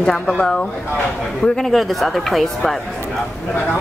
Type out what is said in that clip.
Down below. We were gonna go to this other place, but